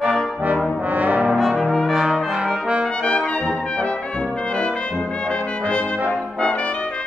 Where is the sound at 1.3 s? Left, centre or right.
Centre.